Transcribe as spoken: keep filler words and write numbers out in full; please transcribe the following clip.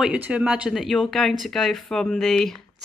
Want you to imagine that you're going to go from the